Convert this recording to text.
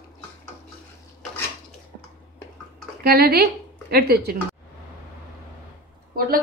கிளறி எடுத்து வச்சிடுங்க.